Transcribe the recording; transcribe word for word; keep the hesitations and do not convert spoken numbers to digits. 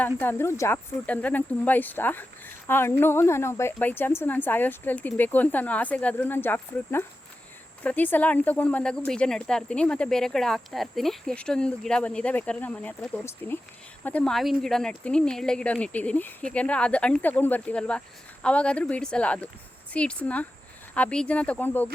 ಅಂತ ಅಂದರು Jack fruit ಅಂದರೆ ನಂಗೆ ತುಂಬ ಇಷ್ಟ. ಆ ಹಣ್ಣು ನಾನು by by chance ನಾನು ಸಾಯೋಷ್ಟ್ರಲ್ಲಿ ತಿನ್ನಬೇಕು ಅಂತ ಅನ್ನೋ ಆಸೆಗಾದರೂ ನಾನು ಜಾಕ್ ಫ್ರೂಟ್ನ ಪ್ರತಿ ಸಲ ಹಣ್ಣು ತೊಗೊಂಡು ಬಂದಾಗೂ ಬೀಜ ನೆಡ್ತಾ ಇರ್ತೀನಿ ಮತ್ತು ಬೇರೆ ಕಡೆ ಹಾಕ್ತಾ ಇರ್ತೀನಿ. ಎಷ್ಟೊಂದು ಗಿಡ ಬಂದಿದೆ, ಬೇಕಾದ್ರೆ ನಮ್ಮ ಮನೆ ಹತ್ರ ತೋರಿಸ್ತೀನಿ. ಮತ್ತು ಮಾವಿನ ಗಿಡ ನೆಡ್ತೀನಿ, ನೇರಳೆ ಗಿಡ ನೆಟ್ಟಿದ್ದೀನಿ. ಏಕೆಂದರೆ ಅದು ಹಣ್ಣು ತೊಗೊಂಡು ಬರ್ತೀವಲ್ವ, ಆವಾಗಾದರೂ ಬೀಡ್ಸಲ್ಲ ಅದು ಸೀಡ್ಸ್ನ, ಆ ಬೀಜನ ತೊಗೊಂಡು ಹೋಗಿ.